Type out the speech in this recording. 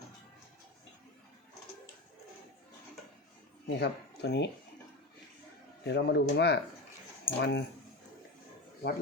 นี่ครับตัวนี้ เดี๋ยวเรามาดูกันว่า มัน วัด